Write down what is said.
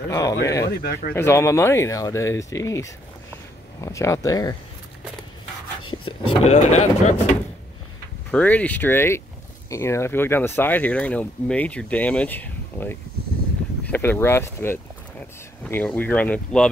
Oh man, Money back right there. there's All my money nowadays. Jeez, watch out there. But other than that, the truck's pretty straight. You know, if you look down the side here, there ain't no major damage, like except for the rust. But that's, you know, we run the love.